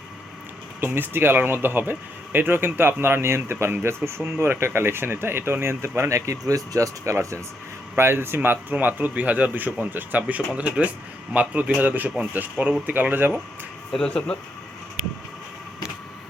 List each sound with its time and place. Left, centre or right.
0.8 s speech: right
6.1 s speech: right
7.9 s speech: right
8.7 s a man's voice: right
14.1 s speech: left